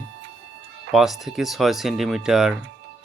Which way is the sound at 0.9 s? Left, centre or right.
Centre.